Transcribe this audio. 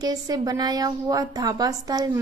से बनाया हुआ ढाबा स्टाइल।